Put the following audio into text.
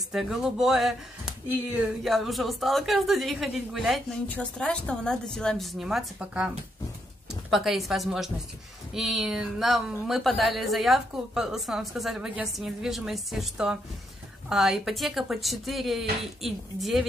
Голубое, и я уже устала каждый день ходить гулять, но ничего страшного, надо делами заниматься, пока есть возможность. И мы подали заявку, нам сказали в агентстве недвижимости, что ипотека под 4,9.